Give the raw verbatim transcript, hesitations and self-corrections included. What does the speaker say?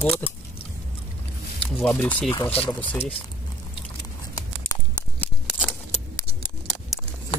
Gota. Vou abrir o siri aqui pra mostrar pra vocês.